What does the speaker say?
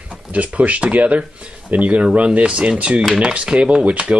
Just push together. Then you're going to run this into your next cable, which goes